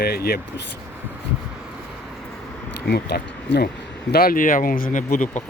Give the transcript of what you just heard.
Є бус. Ну так. Ну, далі я вам вже не буду показувати.